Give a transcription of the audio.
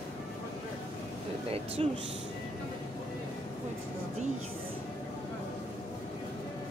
The lettuce. What is this?